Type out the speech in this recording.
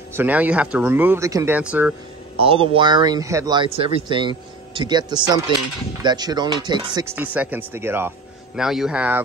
So now you have to remove the condenser, all the wiring, headlights, everything, to get to something that should only take 60 seconds to get off. Now you have